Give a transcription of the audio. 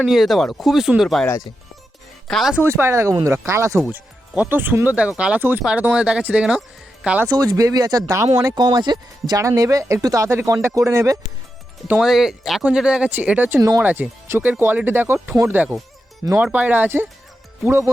নিয়ে যেতে পারো, খুবই সুন্দর পায়রা আছে। কালা সবুজ পায়রা দেখো বন্ধুরা, কালা সবুজ কত সুন্দর দেখো, কালা সবুজ পায়রা তোমাদের দেখাচ্ছি, দেখে নাও। কালা সবুজ বেবি আছে, আর দামও অনেক কম আছে। যারা নেবে একটু তাড়াতাড়ি কন্ট্যাক্ট করে নেবে। তোমাদের এখন যেটা দেখাচ্ছি এটা হচ্ছে নর আছে, চোখের কোয়ালিটি দেখো, ঠোঁট দেখো, নর পায়রা আছে পুরো।